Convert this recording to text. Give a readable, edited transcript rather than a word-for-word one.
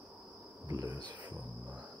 Blissful mind.